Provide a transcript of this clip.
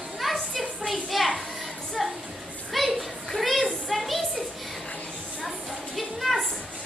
Нас всіх прийде. Хай криз за місяць від нас.